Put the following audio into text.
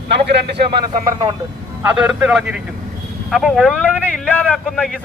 നമുക്ക് 2% സംവരണമുണ്ട്, അത് എടുത്തു കളഞ്ഞിരിക്കുന്നു. അപ്പൊ ഉള്ളതിനെ ഇല്ലാതാക്കുന്ന ഈ